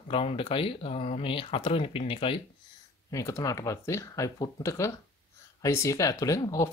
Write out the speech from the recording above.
Ground එකයි මේ හතරවෙනි පින් එකයි මේ එකතු වුණාට පස්සේ අවුට්පුට් එක IC එක ඇතුලෙන් ඔෆ්.